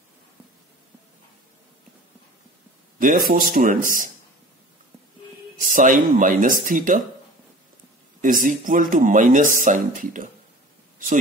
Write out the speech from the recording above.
Therefore students, sine minus theta is equal to minus sine theta. So